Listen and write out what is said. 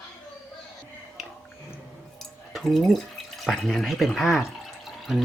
ทูปัดงานให้เป็นภาพ มัน